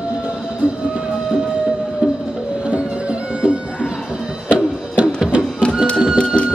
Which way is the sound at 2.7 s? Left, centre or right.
Right.